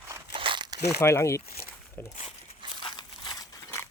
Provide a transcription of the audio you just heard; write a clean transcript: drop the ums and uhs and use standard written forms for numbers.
ดึงถอยหลังอีกตัวนี้